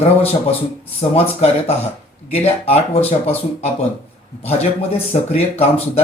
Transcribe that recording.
15 वर्षापासून समाजकार्यात आहात. गेल्या 8 वर्षापासून आपण भाजपमध्ये सक्रिय काम सुद्धा.